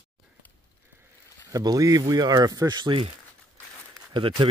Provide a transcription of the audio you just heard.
I believe we are officially at the tipping